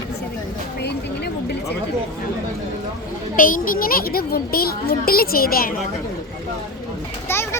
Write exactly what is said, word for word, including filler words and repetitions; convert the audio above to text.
പെയിന്റിങ്ങിന് വുഡിൽ. പെയിന്റിങ്ങിന് ഇത് വുഡിൽ വുഡിൽ ചെയ്തതാണ്. ഇതാ ഇവിടെ.